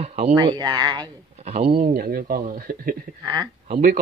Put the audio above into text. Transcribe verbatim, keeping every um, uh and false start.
Không. Mày là ai? Không nhận ra con à? Hả? Không biết.